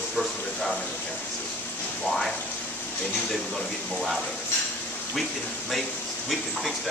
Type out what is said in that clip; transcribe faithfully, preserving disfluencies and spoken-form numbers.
Personal retirement account system. Why? They knew they were gonna get more out of it. We can make, we can fix that.